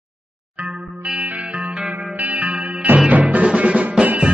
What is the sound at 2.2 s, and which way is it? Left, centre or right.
Music, right.